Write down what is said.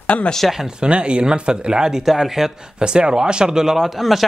اما الشاحن ثنائي المنفذ العادي تاع الحيط فسعره 10 دولارات. اما.